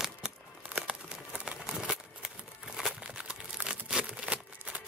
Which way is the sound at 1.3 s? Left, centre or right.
Right.